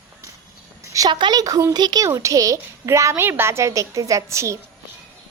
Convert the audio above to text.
সকালে ঘুম থেকে উঠে গ্রামের বাজার দেখতে যাচ্ছি।